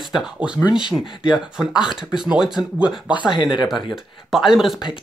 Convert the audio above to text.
Aus München, der von 8 bis 19 Uhr Wasserhähne repariert. Bei allem Respekt.